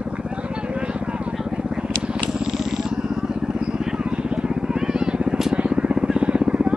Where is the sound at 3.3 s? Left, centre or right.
Right.